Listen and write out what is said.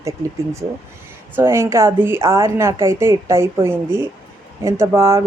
Clippings. So ఇంకా అది ఆరినాకైతే ఇట్ట అయిపోయింది. ఎంత బాగా.